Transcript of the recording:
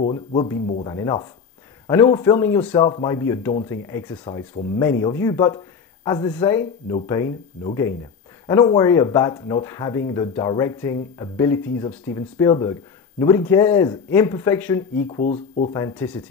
Phone will be more than enough. I know filming yourself might be a daunting exercise for many of you, but as they say, no pain, no gain. And don't worry about not having the directing abilities of Steven Spielberg. Nobody cares. Imperfection equals authenticity.